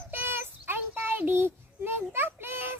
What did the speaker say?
Place and tidy, make the place.